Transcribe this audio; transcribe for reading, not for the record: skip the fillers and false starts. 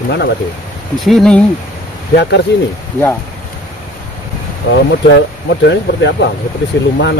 Gimana Pak De? Di sini. Di akar sini? Ya. Modelnya seperti apa? Seperti siluman.